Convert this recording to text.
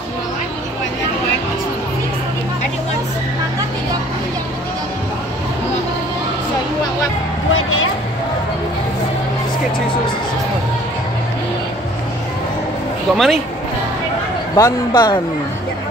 You want one? You want another one? I didn't want. So you want what? Dua dia? Just get two sauces. It's fine. You got money? Bun bun.